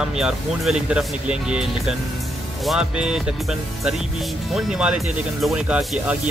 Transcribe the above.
हम यारखून वैली की तरफ निकलेंगे, लेकिन वहाँ पे तकरीबन करीबी पहुँचने वाले थे, लेकिन लोगों ने कहा कि आगे।